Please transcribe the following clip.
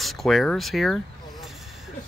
Squares here.